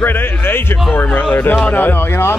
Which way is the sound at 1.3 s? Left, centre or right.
Left.